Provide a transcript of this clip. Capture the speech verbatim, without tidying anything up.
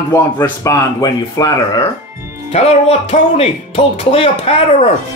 Won't respond when you flatter her. Tell her what Tony told Cleopatra.